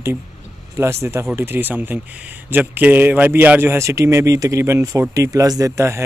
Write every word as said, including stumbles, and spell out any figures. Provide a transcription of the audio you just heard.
Plus देता है, forty three something, जबकि Y B are जो है सिटी में भी तकरीबन फोर्टी प्लस देता है।